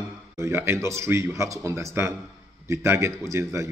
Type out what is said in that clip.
your industry. You have to understand the target audience that